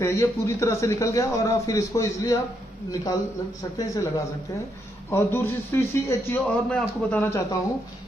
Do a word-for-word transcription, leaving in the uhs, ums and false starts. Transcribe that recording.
ये पूरी तरह से निकल गया और आप फिर इसको इजीली आप निकाल सकते हैं, इसे लगा सकते हैं। और दूसरी सी एक चीज और मैं आपको बताना चाहता हूँ।